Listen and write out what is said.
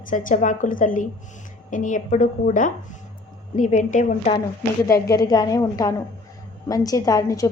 సత్యవాక్కులు తల్లి. నేను ఎప్పుడు కూడా నీ వెంటే ఉంటాను, నీకు దగ్గరగానే ఉంటాను, మంచి దారిని.